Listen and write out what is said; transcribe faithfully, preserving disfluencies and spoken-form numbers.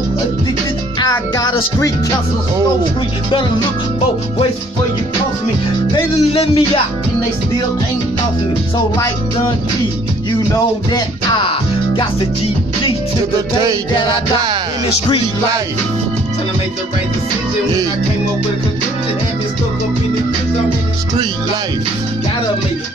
Addicted, I got a street council, so street. Better look both ways before you cross me. They done let me out and they still ain't off me. So like Dundee, you know that I got the G G to the day that I die in the street life. Trying to make the right decision when I came up with a conclusion. Had me stuck up in the prison, I'm in the street life. Gotta make.